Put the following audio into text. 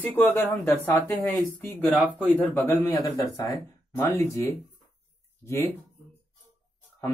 इसी को अगर हम दर्शाते हैं, इसकी ग्राफ को इधर बगल में अगर दर्शाएं, मान लीजिए ये हम।